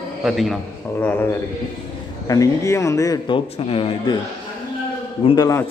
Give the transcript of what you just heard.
பார்த்தீங்களா, அவ்வளோ அழகாக இருக்குது. அண்ட் இங்கேயும் வந்து டோப்ஸ் இது குண்டெல்லாம்.